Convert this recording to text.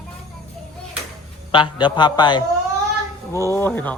ไปเดี๋ยวพาไป โอ้ยเนาะ